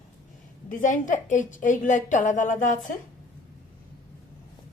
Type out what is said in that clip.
ডিজাইনটা এইগুলো একটু আলাদা আলাদা আছে।